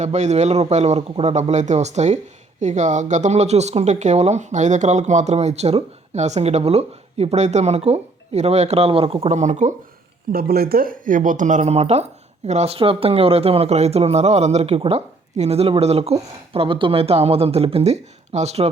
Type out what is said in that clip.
75,000 రూపాయల వరకు కూడా డబ్బులు అయితే వస్తాయి. ఇక గతంలో చూసుకుంటే కేవలం 5 ఎకరాలకు మాత్రమే ఇచ్చారు యాసంగి డబ్బులు. ఇప్పుడైతే మనకు 20 ఎకరాల వరకు కూడా మనకు డబ్బులు అయితే ఇవ్వబోతున్నారనమాట. ఇక రాష్ట్ర వ్యాప్తంగా ఎవరైతే మనకు రైతులు ఉన్నారో వారందరికీ కూడా ఈ నిధుల విడుదలకు ప్రభుత్వం అయితే ఆమోదం తెలిపింది. రాష్ట్ర.